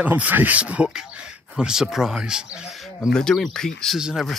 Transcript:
On Facebook, what a surprise. And they're doing pizzas and everything.